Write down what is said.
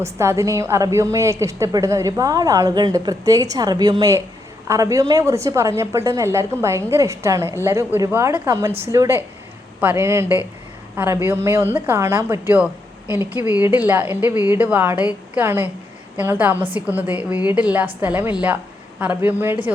ഉസ്താദിനെയും അറബിയുമ്മയെയൊക്കെ ഇഷ്ടപ്പെടുന്ന ഒരുപാട് ആളുകളുണ്ട്. പ്രത്യേകിച്ച് അറബിയുമ്മയെ. അറബിയുമ്മയെ കുറിച്ച് പറഞ്ഞപ്പോൾ തന്നെ എല്ലാവർക്കും ഭയങ്കര ഇഷ്ടമാണ്. എല്ലാവരും ഒരുപാട് കമൻസിലൂടെ പറയുന്നുണ്ട്, അറബിയുമ്മയെ ഒന്ന് കാണാൻ പറ്റുമോ, എനിക്ക് വീടില്ല, എന്റെ വീട് വാടകയ്ക്കാണ് ഞങ്ങൾ താമസിക്കുന്നത്, വീടില്ല, സ്ഥലമില്ല, അറബിയുമ്മയോട്.